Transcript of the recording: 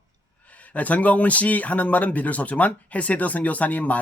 전광훈 씨 하는 말은 믿을 수 없지만 헤세드 선교사님.